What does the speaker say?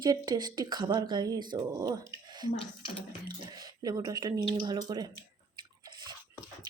যে টেস্টি খাবার গাইস, ও লেবুর রসটা নিয়ে নিই ভালো করে।